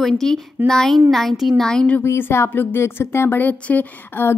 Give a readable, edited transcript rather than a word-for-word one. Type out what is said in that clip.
2999 rupees है। आप लोग देख सकते हैं बड़े अच्छे।